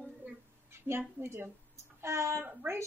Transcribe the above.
Yeah, we do. Raise